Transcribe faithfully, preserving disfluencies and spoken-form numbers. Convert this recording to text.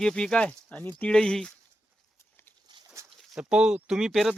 पीक आहे आणि तिळही. तर पाहू तुम्ही पेरत.